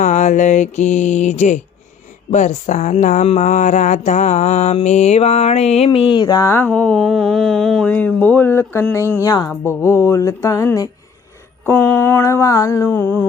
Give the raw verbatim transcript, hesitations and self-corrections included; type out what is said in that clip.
લાલ કી જય. બરસાનામાં રાધા, મેવાડે મીરા હોય, બોલ કનૈયા બોલ, તને કોણ વાલું?